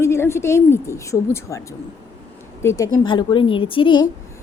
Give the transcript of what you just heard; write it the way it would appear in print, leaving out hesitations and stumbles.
দিলাম সেটা এমনিতেই সবুজ হওয়ার জন্য। তো এটাকে আমি ভালো করে নেড়ে চেড়ে।